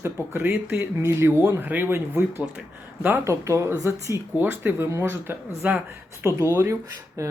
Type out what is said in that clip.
Покрити мільйон гривень виплати. Да? Тобто за ці кошти ви можете за 100 доларів.